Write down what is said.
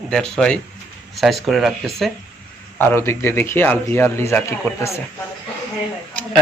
That's why size করে রাখতেছে। আর ওদিক দিয়ে দেখি আলভিয়া আর লিজা কি করতেছে।